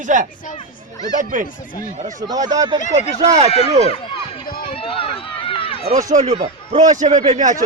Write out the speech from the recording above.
Уже. Не дать бить. Хорошо, давай, давай, Бобко, бежать, Алю. Хорошо, Люба. Проще выбей мяч.